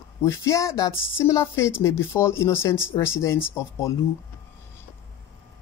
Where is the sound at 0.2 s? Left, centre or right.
Centre.